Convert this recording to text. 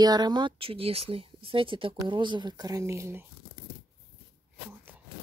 И аромат чудесный. Знаете, такой розовый, карамельный. Вот.